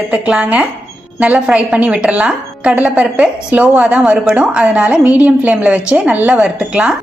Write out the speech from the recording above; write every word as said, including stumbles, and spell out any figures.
சேர்த்துக்கலாங்க. நல்லா ஃப்ரை பண்ணி விட்டுறலாம். கடலைப்பருப்பு ஸ்லோவாக தான் வறுபடும். அதனால் மீடியம் ஃப்ளேமில் வச்சு நல்லா வறுத்துக்கலாம்.